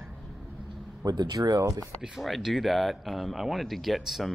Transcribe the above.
With the drill. Before I do that, I wanted to get some